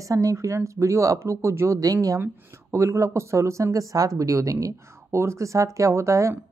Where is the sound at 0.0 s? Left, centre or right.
Right.